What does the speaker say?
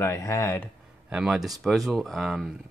I had at my disposal.